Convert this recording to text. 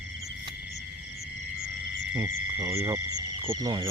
เขาอยู่ครับ กบน้อยครับ